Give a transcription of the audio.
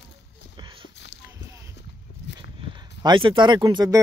Hai să-ți arăt cum se dă.